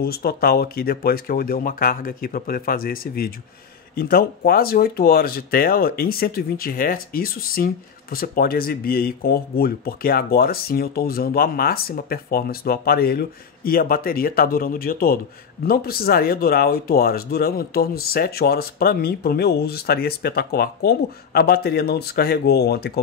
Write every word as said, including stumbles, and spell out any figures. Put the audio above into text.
Uso total aqui depois que eu dei uma carga aqui para poder fazer esse vídeo. Então, quase oito horas de tela em cento e vinte hertz, isso sim você pode exibir aí com orgulho, porque agora sim eu tô usando a máxima performance do aparelho e a bateria tá durando o dia todo. Não precisaria durar oito horas, durando em torno de sete horas para mim, para o meu uso, estaria espetacular. Como a bateria não descarregou ontem, como